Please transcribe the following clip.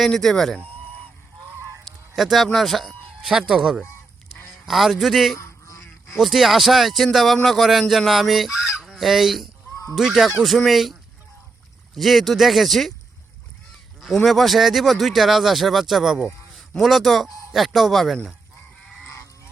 নিতে পারেন, এতে আপনার সার্থক হবে। আর যদি অতি আশায় চিন্তা ভাবনা করেন যে না, আমি এই দুইটা কুসুমেই যেহেতু দেখেছি উমে বসায় দিব, দুইটা রাজহাঁসের বাচ্চা পাবো, মূলত একটাও পাবেন না।